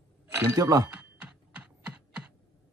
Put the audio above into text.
Kiếm tiếp nào.